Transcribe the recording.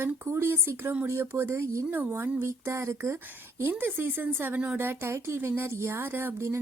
கூடிய சீக்கிரம் முடிய போது. இன்னும் 1 வீக் தான் இருக்கு. இந்த சீசன் 7ஓட டைட்டில் வின்னர் யாரு அப்படின்னு.